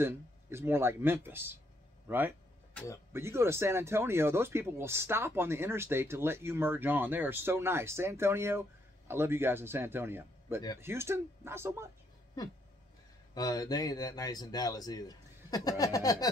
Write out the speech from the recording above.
Is more like Memphis, right? Yeah. But you go to San Antonio, those people will stop on the interstate to let you merge on. They are so nice. San Antonio, I love you guys in San Antonio. But Houston, not so much. They ain't that nice in Dallas either. Right.